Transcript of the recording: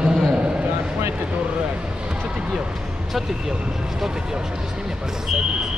Какой ты дурак. Что ты делаешь? Что ты делаешь? Что ты делаешь? Объясни мне, пожалуйста, садись.